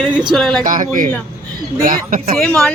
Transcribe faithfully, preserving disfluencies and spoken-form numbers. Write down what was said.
দিয়ে চলে গেল একটা কাকে? মহিলা। দিয়ে যে মার।